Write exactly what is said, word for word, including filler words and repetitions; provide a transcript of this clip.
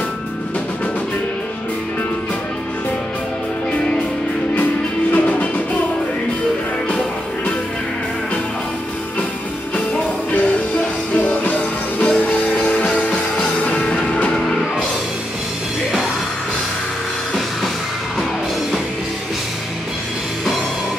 W powietrze wpuszczam się. W twoich rękach nie. W powietrze wpuszczam się.